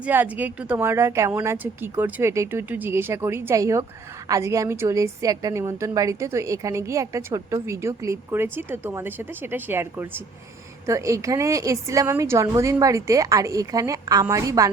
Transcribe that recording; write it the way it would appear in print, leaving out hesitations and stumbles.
যে আজকে একটু তোমরা কেমন আছো, কি করছো, এটা একটু একটু জিজ্ঞাসা করি। যাই হোক, আজকে আমি চলে এসেছি একটা নিমন্ত্রণ বাড়িতে। তো এখানে গিয়ে একটা ছোট্ট ভিডিও ক্লিপ করেছি, তো তোমাদের সাথে সেটা শেয়ার করছি। তো এখানে এসেছিলাম আমি জন্মদিন বাড়িতে, আর এখানে আমারই।